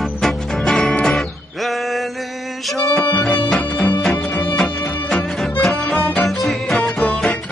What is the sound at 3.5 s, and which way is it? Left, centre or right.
Music, centre.